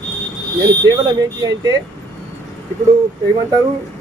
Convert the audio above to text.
నేను కేవలం ఏంటి అంటే ఇప్పుడు ఏమంటారు,